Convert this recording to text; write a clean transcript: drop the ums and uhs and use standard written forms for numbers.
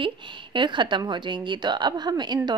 ख़त्म हो जाएंगी। तो अब हम इन दोनों।